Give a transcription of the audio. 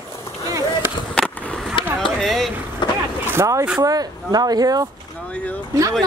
Nollie flip, nollie heel. Nollie heel. No, wait.